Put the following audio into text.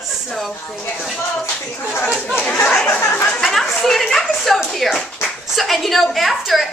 So, and I'm seeing an episode here. So, and you know, after.